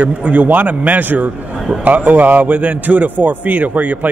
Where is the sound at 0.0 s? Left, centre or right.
Right.